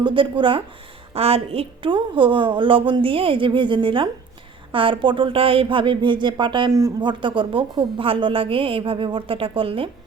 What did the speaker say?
হলুদের গুঁড়া আর একটু লবণ দিয়ে এই যে ভেজে নিলাম। আর পটলটা এইভাবে ভেজে পাটায় ভর্তা করব, খুব ভালো লাগে এইভাবে ভর্তাটা করলে।